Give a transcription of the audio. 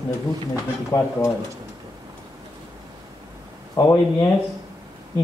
Nas últimas 24 horas. A OMS.